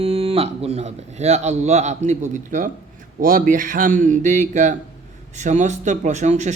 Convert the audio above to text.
গুণ হবে, হে আল্লাহ আপনি পবিত্র, ওয়া বিহামদিকা সমস্ত প্রশংসা।